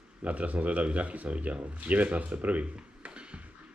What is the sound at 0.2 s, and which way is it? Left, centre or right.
Speech, right.